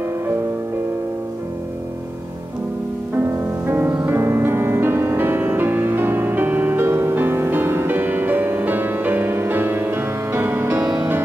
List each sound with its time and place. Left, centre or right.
3.2 s music: right
10.8 s music: centre